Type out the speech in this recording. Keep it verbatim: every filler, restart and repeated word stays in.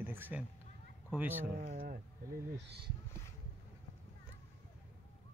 দেখছেন, খুবই স্রোত। ইলিশ।